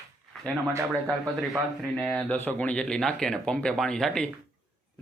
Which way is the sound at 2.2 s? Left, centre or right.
Left.